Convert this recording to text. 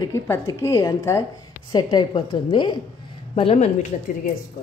పత్తికి అంతా సెట్ అయిపోతుంది. మళ్ళీ మనం ఇట్లా తిరిగేసుకోవాలి.